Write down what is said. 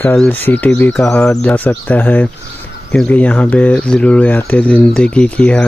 City भी कहा जा सकता है, क्योंकि यहाँ पे ज़रूरियात ज़िंदगी की हर।